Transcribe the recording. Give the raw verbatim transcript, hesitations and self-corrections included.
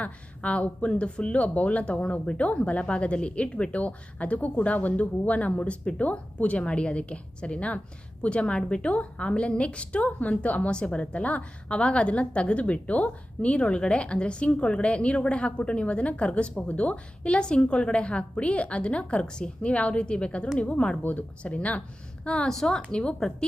ಆ ಉಪ್ಪಿಂದು ಫುಲ್ಲು ಬೌಲ್ನ ತೊಗೊಂಡೋಗ್ಬಿಟ್ಟು ಬಲಭಾಗದಲ್ಲಿ ಇಟ್ಬಿಟ್ಟು ಅದಕ್ಕೂ ಕೂಡ ಒಂದು ಹೂವನ್ನು ಮುಡಿಸ್ಬಿಟ್ಟು ಪೂಜೆ ಮಾಡಿ ಅದಕ್ಕೆ, ಸರಿನಾ? ಪೂಜೆ ಮಾಡಿಬಿಟ್ಟು ಆಮೇಲೆ ನೆಕ್ಸ್ಟು ಮಂತು ಅಮಾವಾಸ್ಯೆ ಬರುತ್ತಲ್ಲ, ಆವಾಗ ಅದನ್ನು ತೆಗೆದುಬಿಟ್ಟು ನೀರೊಳಗಡೆ, ಅಂದರೆ ಸಿಂಕ್ ಒಳಗಡೆ, ನೀರೊಳಗಡೆ ಹಾಕ್ಬಿಟ್ಟು ನೀವು ಅದನ್ನು ಕರಗಿಸ್ಬಹುದು, ಇಲ್ಲ ಸಿಂಕ್ ಒಳಗಡೆ ಹಾಕ್ಬಿಡಿ ಅದನ್ನು ಕರಗಿಸಿ. ನೀವು ಯಾವ ರೀತಿ ಬೇಕಾದರೂ ನೀವು ಮಾಡ್ಬೋದು, ಸರಿನಾ? ಸೊ ನೀವು ಪ್ರತಿ.